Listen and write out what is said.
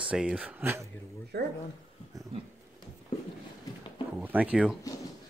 Save. Sure. Cool. Thank you.